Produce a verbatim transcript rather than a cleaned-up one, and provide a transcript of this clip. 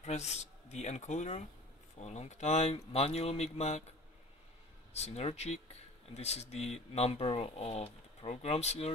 Press the encoder for a long time, manual MIGMAG, Synergic, and this is the number of the program Synergic.